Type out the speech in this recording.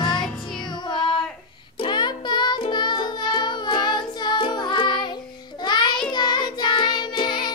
What you are. Up above the world so high, like a diamond.